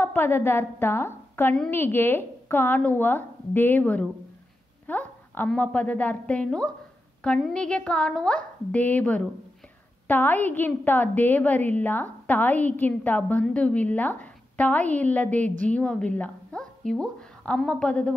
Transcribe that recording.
ಪದದ ಅರ್ಥ ಕಣ್ಣಿಗೆ ಕಾಣುವ ದೇವರು. ಅಮ್ಮ ಪದದ ಅರ್ಥ ಏನು? ಕಣ್ಣಿಗೆ ಕಾಣುವ ದೇವರು. ತಾಯಿಗಿಂತ ದೇವರಿಲ್ಲ, ತಾಯಿಗಿಂತ ಬಂಧುವಿಲ್ಲ, ತಾಯಿ ಇಲ್ಲದೆ ಜೀವವಿಲ್ಲ. ಇವು ಅಮ್ಮ ಪದದ.